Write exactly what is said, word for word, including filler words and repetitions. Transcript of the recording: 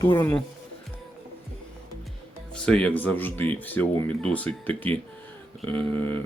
Сторону. Все, як завжди, в Xiaomi досить таки е,